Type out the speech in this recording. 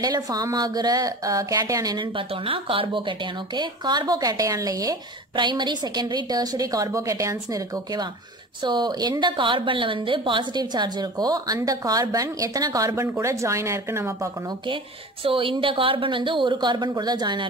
இடையில ஃபார்ம் ஆகுற கேட்டையான் என்னன்னு பார்த்தோம்னா கார்போகேட்டையான். ஓகே, கார்போகேட்டையான்லயே primary, secondary, tertiary கார்போகேட்டையான்ஸ்னு இருக்கு. ஓகேவா? ஸோ எந்த கார்பன்ல வந்து பாசிட்டிவ் சார்ஜ் இருக்கோ அந்த கார்பன் எத்தனை கார்பன் கூட ஜாயின் ஆயிருக்குன்னு நம்ம பார்க்கணும். ஓகே, ஸோ இந்த கார்பன் வந்து ஒரு கார்பன் கூட தான் ஜாயின்.